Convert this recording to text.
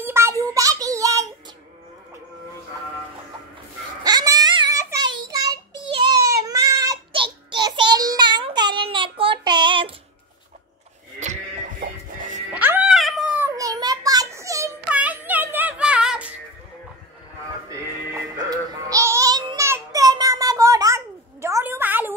බලු පැටියෙක්. මම ආසයි කට්ටිය මාත් එක්ක සෙල්ලම් කරනකොට. මම හැමෝගෙම පස්සෙන් පන්නනවා. එන්නත් මම ගොඩක් ජොලු බලු.